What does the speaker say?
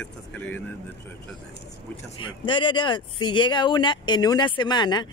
Estas que le vienen dentro de 3 meses. Mucha suerte. No, no, no. Si llega una en una semana.